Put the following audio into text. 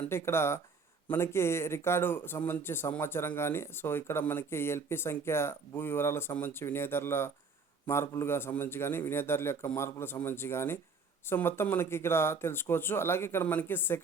అంటే ఇక్కడ మనకి రికార్డు సంబంధించి సమాచారం కానీ, సో ఇక్కడ మనకి ఎల్పి సంఖ్య భూ వివరాలకు సంబంధించి వినియోగదారుల మార్పులుగా సంబంధించి కానీ, వినియోగదారుల యొక్క మార్పులకు సంబంధించి కానీ, సో మొత్తం మనకి ఇక్కడ తెలుసుకోవచ్చు. అలాగే ఇక్కడ మనకి.